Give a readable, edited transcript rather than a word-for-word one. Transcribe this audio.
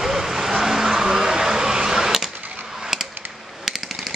(no speech)